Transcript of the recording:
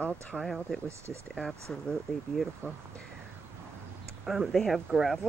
All tiled. It was just absolutely beautiful. They have gravel.